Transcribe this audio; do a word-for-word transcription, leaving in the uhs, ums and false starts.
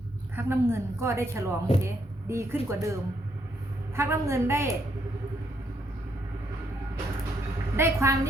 พรรคน้ำเงินก็ได้ฉลองอยู่เด้ดีขึ้นกว่าเดิม พรรคน้ำเงินได้ ได้ความ